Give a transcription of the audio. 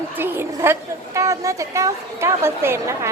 จีนแล้วน่าจะ99%นะคะ